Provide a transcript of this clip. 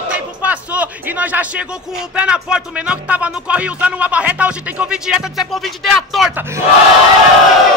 O tempo passou e nós já chegou com o pé na porta. O menor que tava no corre usando uma barreta, hoje tem que ouvir direta, dizer povo de ideia torta.